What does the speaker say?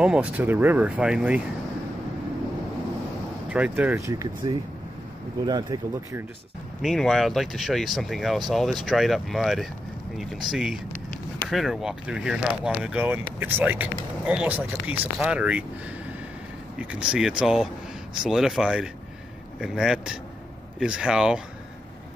Almost to the river finally. It's right there, as you can see. We'll go down and take a look here in just a Meanwhile, I'd like to show you something else. All this dried up mud, and you can see a critter walked through here not long ago, and it's like almost like a piece of pottery. You can see it's all solidified, and that is how